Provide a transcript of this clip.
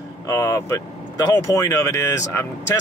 But the whole point of it is I'm